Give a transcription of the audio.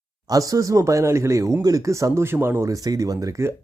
அஸ்வெசும பயனாளிகளே, உங்களுக்கு சந்தோஷமான ஒரு செய்தி வந்திருக்கு.